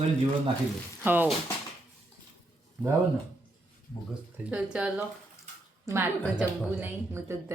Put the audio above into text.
જીવડો નાખી દે. હવ. બરાબર ને? બોગસ થઈ. તો ચલો, મારે તો જમવું નહીં, હું તો.